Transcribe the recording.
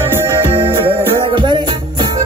Compadre, compadre.